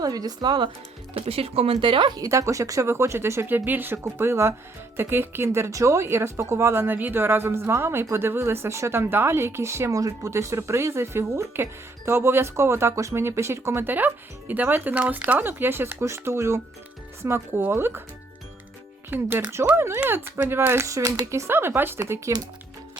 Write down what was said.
Відіслала, то пишіть в коментарях. І також, якщо ви хочете, щоб я більше купила таких Kinder Joy і розпакувала на відео разом з вами, і подивилася, що там далі, які ще можуть бути сюрпризи, фігурки, то обов'язково також мені пишіть в коментарях. І давайте наостанок я ще скуштую смаколик Kinder Joy. Ну, я сподіваюся, що він такий самий, бачите, такі.